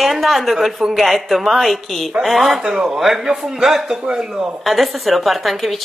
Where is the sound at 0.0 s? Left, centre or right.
Centre.